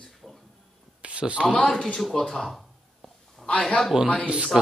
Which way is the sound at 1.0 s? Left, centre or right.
Right.